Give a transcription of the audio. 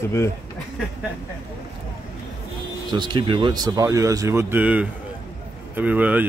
To be. Just keep your wits about you as you would do everywhere.